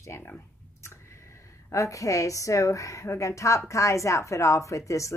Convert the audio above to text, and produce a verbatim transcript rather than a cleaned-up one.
Them. Okay, so we're gonna top Kai's outfit off with this.